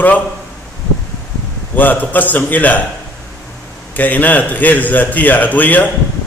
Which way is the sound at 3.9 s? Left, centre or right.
Left.